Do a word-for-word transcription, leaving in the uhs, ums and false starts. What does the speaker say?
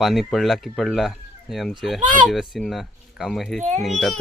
पाणी पडला की पडला, हे आमचे आदिवासींना कामही निघतात.